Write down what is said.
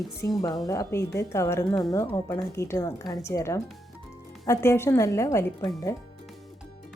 Mixing bowl. അപ്പോൾ ഇത് കവറിൽ നിന്നൊന്ന് ഓപ്പൺ ആക്കിയിട്ട് കാണിച്ചു തരാം. അത്യാവശ്യം നല്ല വലിപ്പമുണ്ട്.